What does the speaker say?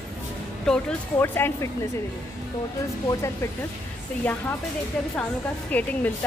Total sports and fitness है, देखिए total sports and fitness. तो यहाँ पे देखते हैं अभी सानू का स्केटिंग मिलता।